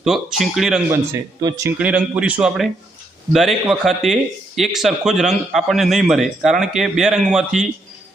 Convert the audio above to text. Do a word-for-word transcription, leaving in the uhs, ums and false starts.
તો છીંકણી રંગ બનશે. તો છીંકણી રંગ પૂરીશું આપણે. દરેક વખતે એક સરખો જ રંગ આપણને નહીં મળે, કારણ કે બે રંગમાંથી.